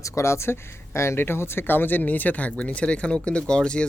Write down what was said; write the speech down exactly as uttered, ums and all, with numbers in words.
করা আছে। অ্যান্ড এটা হচ্ছে কামিজের নিচে থাকবে, নিচের এখানেও কিন্তু গর্জিয়াস।